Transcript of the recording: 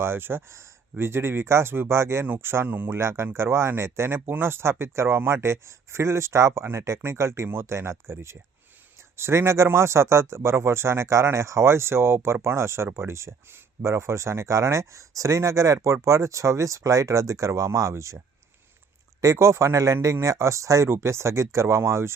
છે. વીજળી વિકાસ વિભાગે નુકસાનનું મૂલ્યાંકન કરવા અને તેને પુનઃસ્થાપિત કરવા માટે ફિલ્ડ સ્ટાફ અને ટેકનિકલ ટીમો તૈનાત કરી છે. શ્રીનગરમાં સતત બરફવર્ષાને કારણે હવાઈ સેવાઓ પર પણ અસર પડી છે. બરફવર્ષાને કારણે શ્રીનગર એરપોર્ટ પર 26 ફ્લાઇટ રદ કરવામાં આવી છે. ટેકઓફ અને લેન્ડિંગને અસ્થાયી રૂપે સ્થગિત કરવામાં આવ્યું છે.